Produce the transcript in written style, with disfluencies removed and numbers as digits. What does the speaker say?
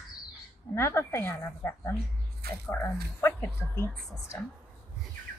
Another thing I love about them, they've got a wicked defence system.